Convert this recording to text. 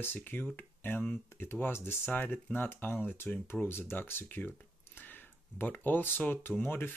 Circuit, and it was decided not only to improve the DAC circuit, but also to modify.